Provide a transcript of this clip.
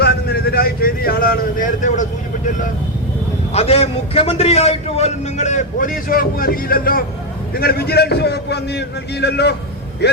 നെതിരായി ചെയ്തയാളാണ്. നേരത്തെ ഇവിടെ സൂചിപ്പിച്ചല്ലോ. അതേ മുഖ്യമന്ത്രിയായിട്ട് പോലും നിങ്ങൾ പോലീസ് വകുപ്പ് നൽകിയില്ലല്ലോ, നിങ്ങൾ വിജിലൻസ് വകുപ്പ് നൽകിയില്ലല്ലോ.